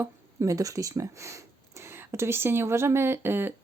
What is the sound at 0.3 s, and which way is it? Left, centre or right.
Speech, right.